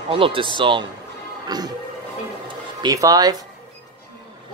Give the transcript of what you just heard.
I love this song. B5.